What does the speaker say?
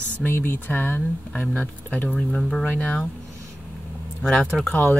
maybe 10. I don't remember right now. But after college,